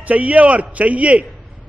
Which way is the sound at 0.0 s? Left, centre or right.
Right.